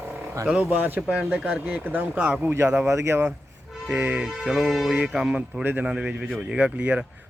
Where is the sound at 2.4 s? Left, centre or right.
Right.